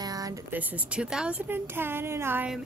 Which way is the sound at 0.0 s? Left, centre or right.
Centre.